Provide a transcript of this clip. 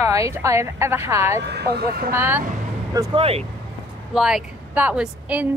Ride I have ever had on Wickerman. It was great. Like, that was